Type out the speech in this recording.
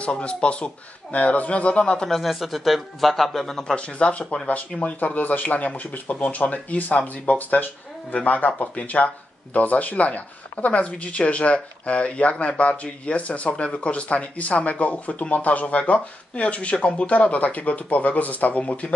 Sensowny sposób rozwiązano, natomiast niestety te dwa kable będą praktycznie zawsze, ponieważ i monitor do zasilania musi być podłączony, i sam ZBOX też wymaga podpięcia do zasilania. Natomiast widzicie, że jak najbardziej jest sensowne wykorzystanie i samego uchwytu montażowego, no i oczywiście komputera do takiego typowego zestawu multimedialnego.